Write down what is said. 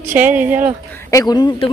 Chế đi thế rồi. Ê cũng tụi.